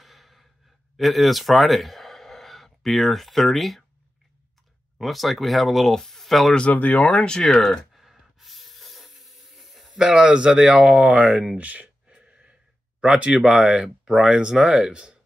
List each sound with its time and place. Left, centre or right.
0.0 s breathing: centre
0.9 s speech: centre
4.9 s speech: centre
6.7 s speech: left
7.2 s speech: centre
8.0 s hiss: centre
10.0 s speech: centre
12.1 s gasp: right
13.0 s speech: centre